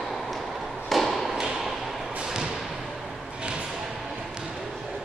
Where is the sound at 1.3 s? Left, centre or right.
Centre.